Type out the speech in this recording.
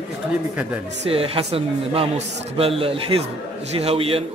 الإقليمي كذلك. سي حسن، ما مستقبل الحزب جهويا؟